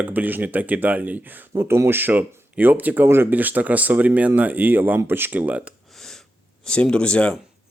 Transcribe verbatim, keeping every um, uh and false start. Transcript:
Як ближній, так і дальній. Ну, тому що і оптика вже більш така современна, і лампочки L E D. Всім, друзі,